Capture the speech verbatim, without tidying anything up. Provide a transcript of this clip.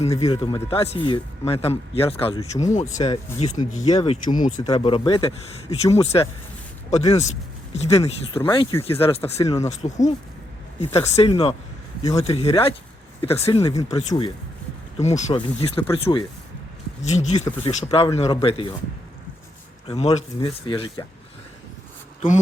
Не вірите в медитації, мене там я розказую, чому це дійсно дієве, чому це треба робити і чому це один з єдиних інструментів, який зараз так сильно на слуху, і так сильно його тригерять, і так сильно він працює. Тому що він дійсно працює. Він дійсно працює, якщо правильно робити його. Ви можете змінити своє життя. Тому.